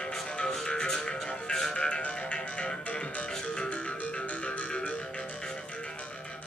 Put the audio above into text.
(no speech)